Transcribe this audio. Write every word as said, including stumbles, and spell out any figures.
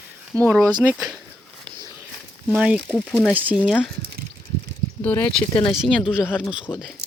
Морозник має купу насіння. До речі, те насіння дуже гарно сходить.